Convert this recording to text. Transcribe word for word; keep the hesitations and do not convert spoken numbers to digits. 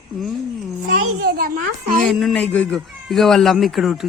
మ్మ్. ఇంకా ఎన్ని ఉన్నాయి? ఇగో ఇగో ఇగో వాళ్ళ అమ్మ ఇక్కడ ఒకటి.